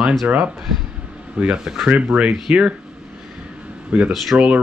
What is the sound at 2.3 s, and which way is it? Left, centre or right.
Speech, centre.